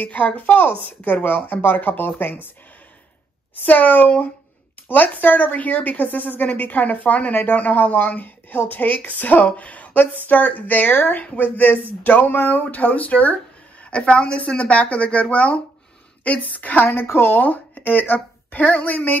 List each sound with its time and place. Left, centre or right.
0.0 s speech: left
3.6 s a woman's voice: left